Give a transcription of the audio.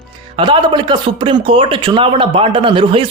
ಅದಾದ ಬಳಿಕ supreme court ಚುನಾವಣಾ ಬಾಂಡ್ ಅನ್ನು ನಿರ್ವಹಿಸುವ.